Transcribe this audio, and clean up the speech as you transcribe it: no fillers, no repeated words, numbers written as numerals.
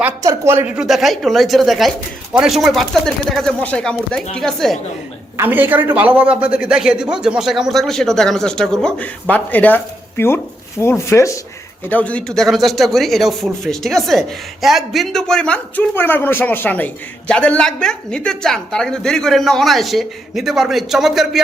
বাচ্চার কোয়ালিটি একটু দেখাই, একটু লাইচেরে দেখাই। অনেক সময় বাচ্চাদেরকে দেখা যায় মশাই কামড় দেয়, ঠিক আছে? আমি এই কারণে একটু ভালোভাবে আপনাদেরকে দেখিয়ে দিব যে মশাই কামড় থাকলে সেটাও দেখানোর চেষ্টা করব। বাট এটা pure full fresh, এটাও যদি একটু দেখানোর চেষ্টা করি, এটাও ফুল ফ্রেশ, ঠিক আছে? এক বিন্দু পরিমাণ চুল পরিমাণ কোনো সমস্যা নেই। যাদের লাগবে নিতে চান তারা কিন্তু দেরি করেন না, অনায়াসে নিতে পারবেন এই চমৎকার।